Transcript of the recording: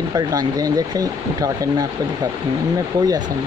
पर टांगते हैं। देखें, उठाकर मैं आपको दिखाती हूँ, इनमें कोई ऐसा नहीं।